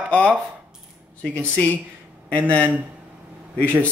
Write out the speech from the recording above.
Off so you can see, and then you should